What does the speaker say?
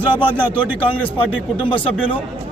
హైదరాబాద్ నా తోటి కాంగ్రెస్ పార్టీ కుటుంబ సభ్యులు.